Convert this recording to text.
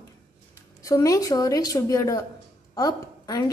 So make sure it should be at the up and